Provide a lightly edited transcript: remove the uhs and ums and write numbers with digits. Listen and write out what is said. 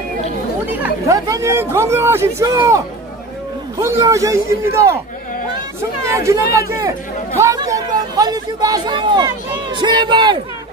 대표님 건강하십시오. 건강하셔야 이깁니다. 승리의 길에까지 광장만 걸리지 마세요. 제발.